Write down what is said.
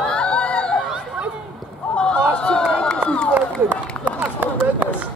Oh, that's tremendous defending. That's tremendous.